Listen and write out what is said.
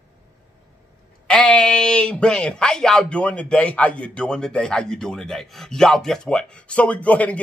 Amen. How y'all doing today? How you doing today? How you doing today? Y'all, guess what? So we go ahead and get